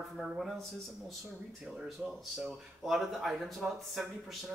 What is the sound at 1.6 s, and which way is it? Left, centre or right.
Speech, centre.